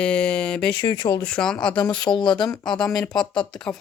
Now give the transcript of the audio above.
5'e 3 oldu şu an. Adamı solladım. Adam beni patlattı.